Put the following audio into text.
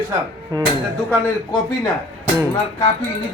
এটা দোকানের কপি না, ওনার কাপি।